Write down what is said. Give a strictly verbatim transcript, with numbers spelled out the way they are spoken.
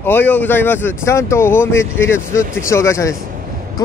おはようございます。知多半島をホームエリアとする関障会社です。